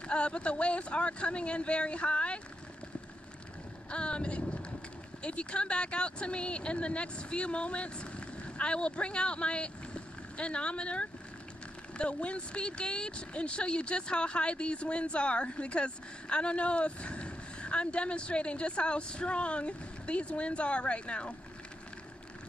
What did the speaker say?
But the waves are coming in very high. If you come back out to me in the next few moments, I will bring out my anemometer, the wind speed gauge, and show you just how high these winds are, because I don't know if I'm demonstrating just how strong these winds are right now.